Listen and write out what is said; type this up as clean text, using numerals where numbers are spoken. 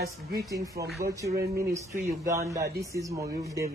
Greeting from God Children Ministry Uganda. This is Mubiru David.